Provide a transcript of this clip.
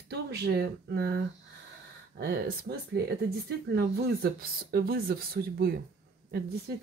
В том же смысле это действительно вызов судьбы. Это действительно.